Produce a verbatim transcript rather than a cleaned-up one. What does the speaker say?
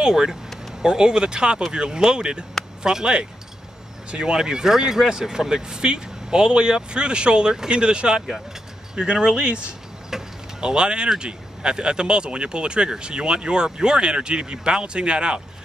Forward or over the top of your loaded front leg. So you want to be very aggressive from the feet all the way up through the shoulder into the shotgun. You're going to release a lot of energy at the, at the muzzle when you pull the trigger. So you want your, your energy to be balancing that out.